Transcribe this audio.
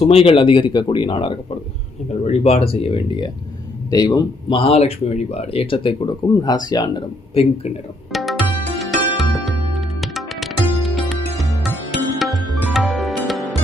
சுமைகள் அதிகரிக்கக்கூடிய நாளாக இருக்கப்படுது. நீங்கள் வழிபாடு செய்ய வேண்டிய தெய்வம் மகாலட்சுமி வழிபாடு ஏற்றத்தை கொடுக்கும். ராசியா நிறம் பிங்க் நிறம்.